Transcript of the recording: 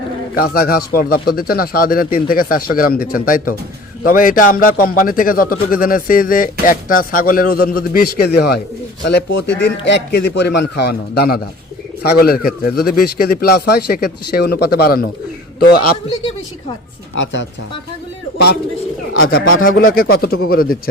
কাঁচা ঘাস পর্যাপ্ত দিচ্ছেন আর সারাদিনে 300 থেকে 400 গ্রাম দিচ্ছেন, তাই তো? তবে এটা আমরা কোম্পানি থেকে যতটুকু জেনেছি যে একটা ছাগলের ওজন যদি 20 কেজি হয় তাহলে প্রতিদিন 1 কেজি পরিমাণ খাওয়ানো দানাদার ছাগলের ক্ষেত্রে, যদি 20 কেজি প্লাস হয় সেক্ষেত্রে সেই অনুপাতে বাড়ানো। তো পাঠাগুলিকে বেশি খাওয়াচ্ছি। আচ্ছা আচ্ছা, পাঠাগুলির ওজন বেশি তো। আচ্ছা, পাঠাগুলোকে কতটুকু করে দিচ্ছেন?